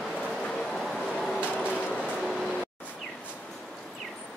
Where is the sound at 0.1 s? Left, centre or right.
Centre.